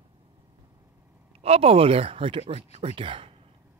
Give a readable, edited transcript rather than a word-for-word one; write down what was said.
Up over there, right there, right there.